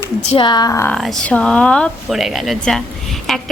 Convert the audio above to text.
যা সব পড়ে গেল, যা একটা।